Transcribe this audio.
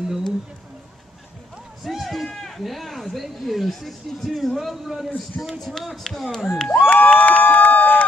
60, yeah, thank you. 62 Roadrunner Sports Rockstars.